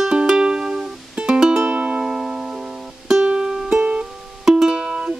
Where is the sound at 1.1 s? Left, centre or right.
Right.